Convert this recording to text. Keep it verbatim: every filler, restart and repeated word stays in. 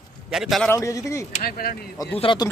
यानी पहला राउंड ये जीत गई और दूसरा तुम।